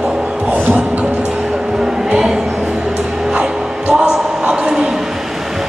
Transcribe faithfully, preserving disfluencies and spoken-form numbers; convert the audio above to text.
Open करता. I तोच अग्नी.